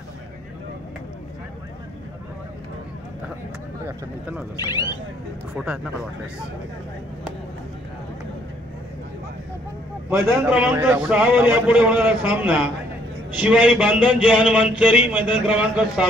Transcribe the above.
Photo capture इथं नव्हतं, photo आहेत ना काढू वाटल्यास. मैदान क्रमांक 6 वर यापुढे होणारा सामना शिवाई बांधण जय हनुमान चरी, मैदान क्रमांक 6.